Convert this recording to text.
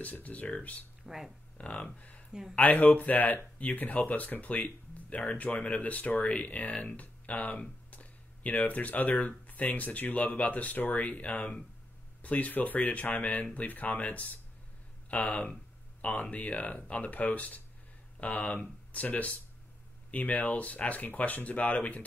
It deserves. Right. Yeah. I hope that you can help us complete our enjoyment of this story. And, you know, if there's other things that you love about this story, please feel free to chime in, leave comments on the post. Send us emails asking questions about it. We can